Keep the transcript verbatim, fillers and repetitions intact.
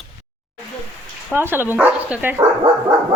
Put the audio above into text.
पावसाला बघ का काय?